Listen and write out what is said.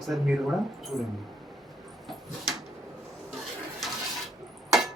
ఒకసారి మీరు కూడా చూడండి.